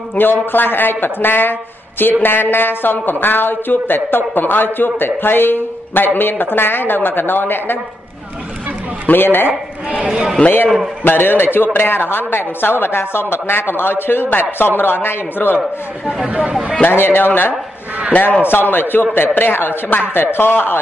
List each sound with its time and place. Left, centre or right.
0.2 s a woman's voice: left
9.0 s a woman's voice: left
9.9 s a man's voice: centre
11.1 s a woman's voice: left
16.3 s speech: right
16.9 s a woman's voice: left